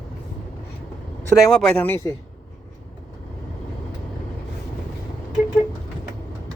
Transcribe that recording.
แสดงว่าไปทางนี้สิ